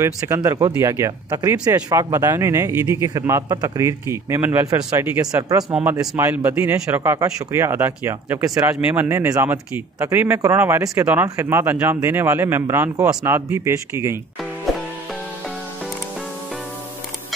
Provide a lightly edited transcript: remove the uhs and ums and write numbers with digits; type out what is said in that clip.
सिकंदर को दिया गया। तकरीब से अशफाक बदायूनी ने ईदी की खिदमात पर तकरीर की। मेमन वेलफेयर सोसाइटी के सरपरस्त मोहम्मद इस्माइल बदी ने शुरका का शुक्रिया अदा किया, जबकि सिराज मेमन ने निज़ामत की। तकरीब में कोरोना वायरस के दौरान खिदमात अंजाम देने वाले मेम्बरान को असनाद भी पेश की गई।